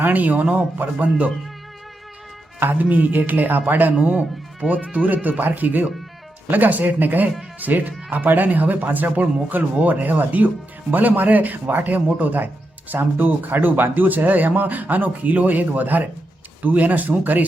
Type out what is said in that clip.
પ્રાણીઓનો પરબંદો આદમી એટલે આ પાડાનું પોત તુરત પારખી ગયો. લગા શેઠને કહે, શેઠ, આ પાડાને હવે પાંજરાપોળ મોકલવો રહેવા દિયો, ભલે મારે વાઠે મોટો થાય. સામટું ખાડું બાંધ્યું છે એમાં આનો ખીલો એક વધારે. તું એને શું કરીશ?